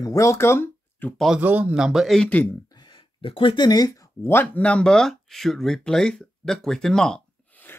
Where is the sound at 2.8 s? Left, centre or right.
Left.